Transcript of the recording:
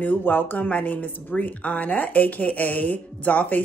New welcome. My name is Brianna, aka Dollface